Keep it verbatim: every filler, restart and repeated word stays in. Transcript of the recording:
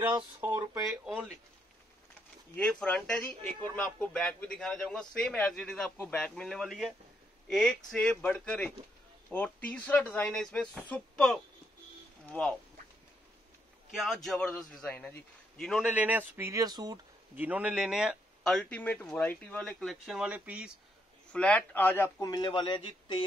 सौ रुपए ओनली। ये फ्रंट है जी, एक और मैं आपको बैक भी दिखाना चाहूंगा, same as it is आपको बैक मिलने वाली है, एक से बढ़कर एक। और तीसरा डिजाइन है इसमें सुपर, वाओ क्या जबरदस्त डिजाइन है जी। जिन्होंने लेने हैं सुपीरियर सूट, जिन्होंने लेने हैं अल्टीमेट वैरायटी वाले कलेक्शन वाले पीस, फ्लैट आज आपको मिलने वाले हैं जी।